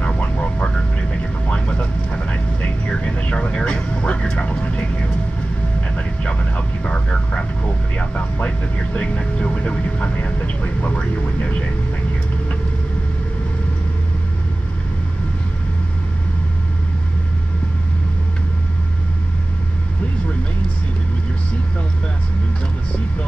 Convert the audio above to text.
Our One World partners, we do thank you for flying with us. Have a nice stay here in the Charlotte area, or wherever your travels may take you. And ladies and gentlemen, to help keep our aircraft cool for the outbound flight, if you're sitting next to a window, we do kindly ask that you please lower your window shades. Thank you. Please remain seated with your seatbelt fastened until the seatbelt